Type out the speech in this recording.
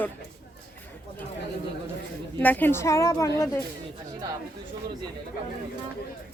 দেখেন সারা বাংলাদেশ।